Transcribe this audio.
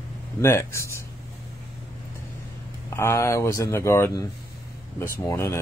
Next, I was in the garden this morning.